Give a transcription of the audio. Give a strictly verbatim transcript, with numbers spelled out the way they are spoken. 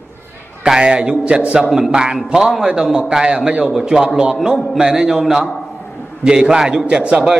កែអាយុចិតសិបមិនបានផង ហើយទៅមកកែអាម៉េច អូជាប់លាប់នោះ មែនទេញោមណោះ? និយាយខ្លះអាយុចិតសិបហើយ។